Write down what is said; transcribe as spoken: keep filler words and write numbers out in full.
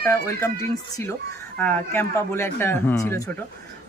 Welcome drinks ছিল, ক্যাম্পা বলে একটা ছিল ছোট।